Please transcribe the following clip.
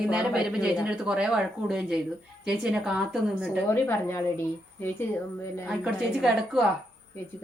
വൈകുന്നേരം വരുമ്പോ ചേച്ചിന്റെ അടുത്ത് കുറെ വഴക്ക് കൂടുകയും ചെയ്തു. ചേച്ചി എന്നെ കാത്തു നിന്നിട്ട്. സോറി പറഞ്ഞാളെടി ചേച്ചി. പിന്നെ ആയിക്കോട്ടെ, ചേച്ചി കിടക്കുവാ. ചേച്ചി.